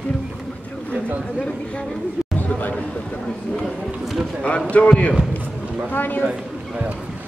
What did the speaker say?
Antonio. Antonio.